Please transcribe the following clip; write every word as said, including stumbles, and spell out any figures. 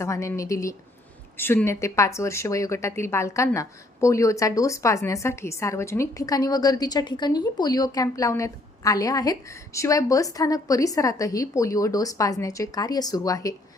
चव्हाण यांनी दिली. शून्य ते पाच वर्ष वयोगटातील बालकांना पोलिओचा डोस पाजण्यासाठी सार्वजनिक ठिकाणी व गर्दीच्या ठिकाणीही पोलिओ कॅम्प लावण्यात आले आहेत. शिवाय बस स्थानक परिसरातही पोलिओ डोस पाजण्याचे कार्य सुरू आहे.